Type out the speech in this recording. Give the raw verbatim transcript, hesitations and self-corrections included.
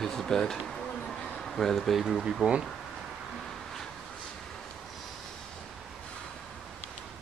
Here's the bed where the baby will be born.